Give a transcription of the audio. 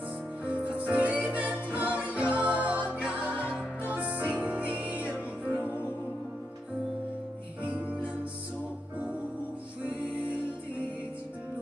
Fast livet har jagat oss in i en vrå, är himlen så oskyldigt blå.